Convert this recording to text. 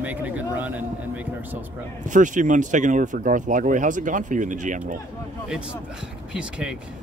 Making a good run and making ourselves proud. The first few months taking over for Garth Lagerwey, how's it gone for you in the GM role? It's a piece of cake.